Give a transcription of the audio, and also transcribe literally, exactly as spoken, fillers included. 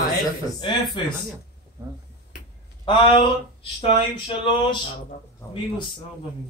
אפס. אפס. R שתיים שלוש מינוס ארבע.